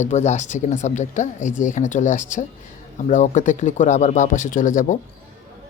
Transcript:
দেখবো যে আসছে কিনা সাবজেক্টটা। এই যে এখানে চলে আসছে। আমরা ওকেতে ক্লিক করে আবার বাঁ পাশে চলে যাব।